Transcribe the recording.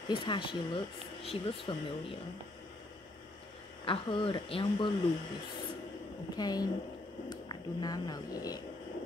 This how she looks. She looks familiar. I heard Amber Lewis. Okay? I do not know yet.